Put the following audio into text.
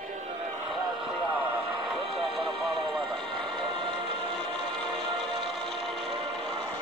Past the hour. Liftoff on Apollo 11.